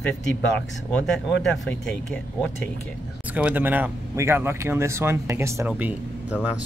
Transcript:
50 bucks. We'll definitely take it. We'll take it. Let's go with the Monop. We got lucky on this one. I guess that'll be the last.